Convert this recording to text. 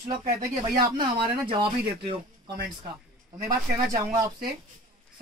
कुछ लोग कहते हैं कि भैया आप ना हमारे ना जवाब ही देते हो कमेंट्स का, तो मैं बात कहना चाहूँगा आपसे।